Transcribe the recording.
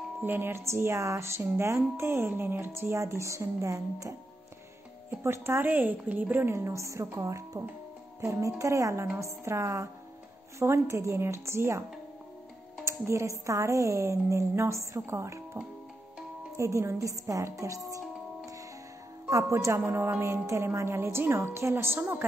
L'energia ascendente e l'energia discendente e portare equilibrio nel nostro corpo, permettere alla nostra fonte di energia di restare nel nostro corpo e di non disperdersi. Appoggiamo nuovamente le mani alle ginocchia e lasciamo cadere.